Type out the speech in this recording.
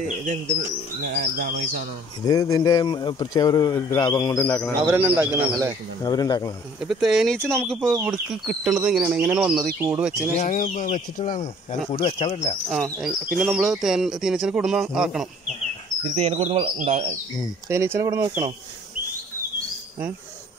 ഇതെന്ത് ഇതാണോ ഈ സാധനം? ഇത് ഇതിന്റെ പ്രത്യേക ഒരു ദ്രാവകം കൊണ്ട് ഉണ്ടാക്കണം. അവരെന്നെ ഉണ്ടാക്കുന്നതാണ് അല്ലേ? അവരുണ്ടാക്കണതാണ്. ഇപ്പൊ തേനീച്ച നമുക്കിപ്പോ ഇവിടേക്ക് കിട്ടണത് എങ്ങനെയാണ് വന്നത്? ഈ കൂട് വെച്ചതിന് ഞാൻ വെച്ചിട്ടുള്ളതാണ്. ഞാൻ കൂട് വെച്ചാൽ പറ്റില്ല. പിന്നെ നമ്മള് തേനീച്ചനെ കൊടുന്ന് ആക്കണം. ഇതിൽ തേനെ കൊടുത്ത് തേനീച്ചനെ കൊടുന്ന് വെക്കണോ?